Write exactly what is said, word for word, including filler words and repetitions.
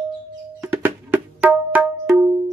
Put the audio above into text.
(no speech)